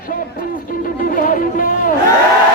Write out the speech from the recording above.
সব পুলিশ কিন্তু ব্যবহারিক না।